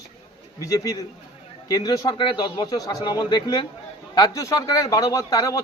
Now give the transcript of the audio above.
বিজেপির কেন্দ্রীয় সরকারের 10 বছর শাসনামল দেখলেন, রাজ্য সরকারের 12 বছর 13 বছর।